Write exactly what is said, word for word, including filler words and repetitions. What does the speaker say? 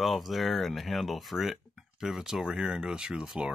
Valve there, and the handle for it pivots over here and goes through the floor.